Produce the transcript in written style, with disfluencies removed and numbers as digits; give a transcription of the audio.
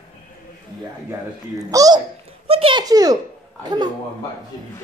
Yeah, I gotta see her. Oh, look at you. Come on. One bite, she be.